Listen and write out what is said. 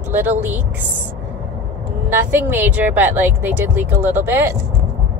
Little leaks. Nothing major, but like they did leak a little bit.